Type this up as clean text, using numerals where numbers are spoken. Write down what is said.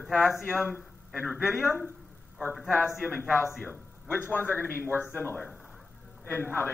Potassium and rubidium, or potassium and calcium? Which ones are going to be more similar in how they